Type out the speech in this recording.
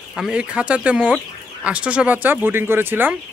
আমি এই খাঁচাতে মোট 800 বাচ্চা ব্রুডিং করেছিলাম।